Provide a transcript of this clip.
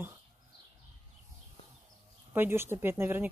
Пойдешь ты опять наверняка.